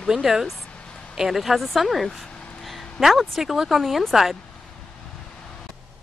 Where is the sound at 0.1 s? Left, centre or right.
Centre.